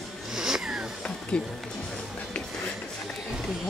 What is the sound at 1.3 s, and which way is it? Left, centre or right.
Speech, centre.